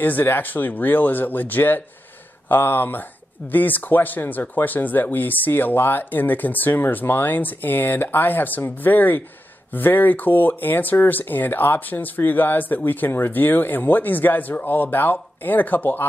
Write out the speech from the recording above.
Is it actually real? Is it legit? These questions are questions that we see a lot in the consumer's minds, and I have some very, very cool answers and options for you guys that we can review and what these guys are all about, and a couple